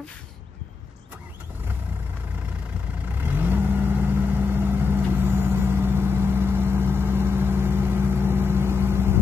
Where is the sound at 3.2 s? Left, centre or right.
Right.